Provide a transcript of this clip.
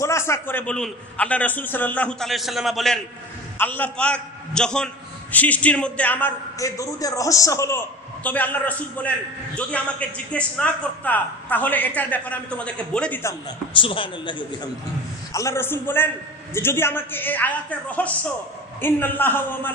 খোলাসা করে বলুন। আল্লাহ রসুল সাল্লাল্লাহু তাআলা সাল্লাম বলেন, আল্লাহ পাক যখন সৃষ্টির মধ্যে আমার এই দরুদের রহস্য হলো, তবে আল্লাহ রসুল বলেন, যদি আমাকে জিজ্ঞেস না করতা তাহলে এটার ব্যাপারে আমি তোমাদেরকে বলে দিতাম না। সুবহানাল্লাহি ওয়া বিহামদিহি। আল্লাহ রসুল বলেন যে যদি আমাকে এই আয়াতের রহস্য ইন্নাল্লাহ ওয়া